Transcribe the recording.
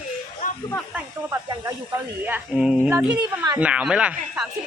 เราคือแบบแต่งตัวแบบอย่างเราอยู่เกาหลีอะ อืม เราที่นี่ประมาณ หนาวไหมล่ะ 30